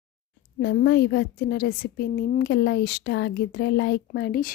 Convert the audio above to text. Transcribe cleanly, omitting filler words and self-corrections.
ನಮ್ಮ ಇವತ್ತಿನ ರೆಸಿಪಿ ನಿಮಗೆಲ್ಲ ಇಷ್ಟ ಆಗಿದ್ದರೆ ಲೈಕ್ ಮಾಡಿ.